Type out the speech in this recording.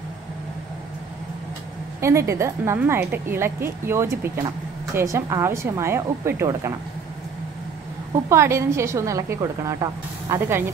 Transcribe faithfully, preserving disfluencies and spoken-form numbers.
എന്നിട്ടിത് നന്നായിട്ട് ഇളക്കി യോജിപ്പിക്കണം. ശേഷം ആവശ്യമായ ഉപ്പിട്ട് കൊടുക്കണം. ഉപ്പ് ആഡ് ചെയ്തതിന് ശേഷം ഒന്ന് ഇളക്കി കൊടുക്കണം കേട്ടോ. അത് കഴിഞ്ഞിട്ട്.